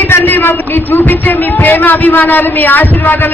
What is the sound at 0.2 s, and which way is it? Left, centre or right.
A man's voice, left.